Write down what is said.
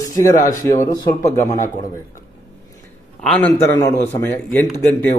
ವೃಶ್ಚಿಕ ರಾಶಿಯವರು ಸ್ವಲ್ಪ ಗಮನ ಕೊಡಬೇಕು. ಆ ನಂತರ ನೋಡುವ ಸಮಯ 8 ಗಂಟೆ.